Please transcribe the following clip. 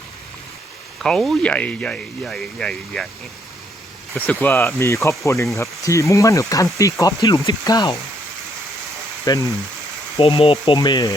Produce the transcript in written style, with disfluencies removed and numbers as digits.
เขาใหญ่ใหญ่ใหญ่ใหญ่ใหญ่ รู้สึกว่ามีครอบครัวหนึ่งครับ ที่มุ่งมั่นกับการตีกอล์ฟที่หลุม 19 เป็นโปโมโปเม